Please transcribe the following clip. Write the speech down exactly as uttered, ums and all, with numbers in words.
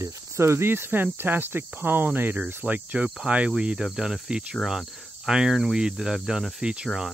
So these fantastic pollinators like Joe Pye weed I've done a feature on, ironweed that I've done a feature on.